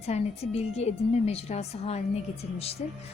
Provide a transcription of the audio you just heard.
İnterneti bilgi edinme mecrası haline getirmiştir.